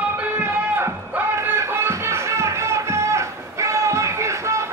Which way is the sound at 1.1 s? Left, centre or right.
Right.